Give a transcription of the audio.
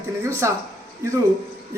ದಿವಸ ಇದು.